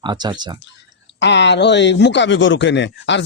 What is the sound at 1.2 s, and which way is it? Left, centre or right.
Speech, left.